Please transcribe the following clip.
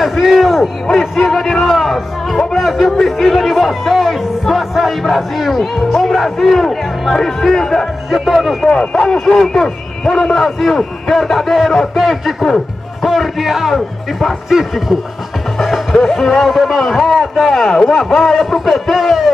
Brasil precisa de nós, o Brasil precisa de vocês, do Açaí Brasil. O Brasil precisa de todos nós. Vamos juntos por um Brasil verdadeiro, autêntico, cordial e pacífico. Pessoal de Manhattan, uma vaia pro PT!